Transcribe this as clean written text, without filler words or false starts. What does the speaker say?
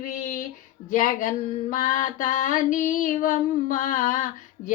జగన్మాత నీవమ్మ.